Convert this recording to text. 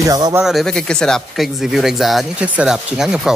Chào các bác đã đến với kênh xe đạp, kênh review đánh giá những chiếc xe đạp chính hãng nhập khẩu.